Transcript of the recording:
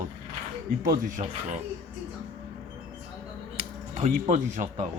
이뻐지셨어. 더 이뻐지셨다고.